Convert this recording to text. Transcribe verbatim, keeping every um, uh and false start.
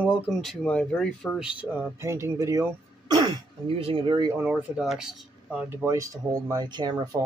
Welcome to my very first uh, painting video. I'm using a very unorthodox uh, device to hold my camera phone.